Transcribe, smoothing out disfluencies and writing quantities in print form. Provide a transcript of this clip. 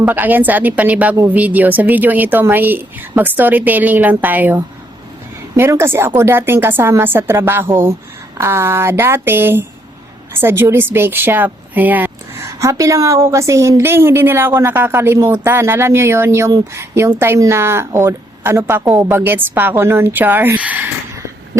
Back again sa ating panibagong video. Sa video ito, may mag-storytelling lang tayo. Meron kasi ako dating kasama sa trabaho, dati sa Julie's Bake Shop. Ayan. Happy lang ako kasi hindi nila ako nakakalimutan. Alam niyo yon, yung time na, o, ano pa ko, bagets pa ako noon, char.